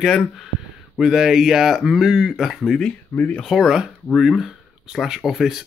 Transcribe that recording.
Again, with a horror room slash office.